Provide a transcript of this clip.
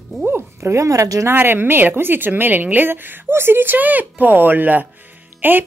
Proviamo a ragionare mela. Come si dice mela in inglese? Si dice apple.